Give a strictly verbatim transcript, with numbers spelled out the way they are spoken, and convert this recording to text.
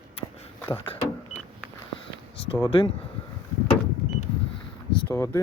Так. сто один. сто один.